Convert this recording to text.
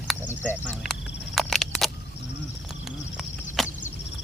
แต่มันแตกมากเลย